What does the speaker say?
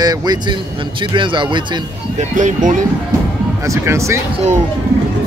Waiting, and children are waiting. They're playing bowling, as you can see. So.